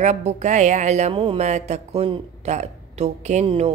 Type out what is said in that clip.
ربك يعلم ما تكن.